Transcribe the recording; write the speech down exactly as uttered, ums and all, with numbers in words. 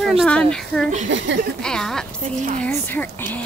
Turn on her app. See, there's her app.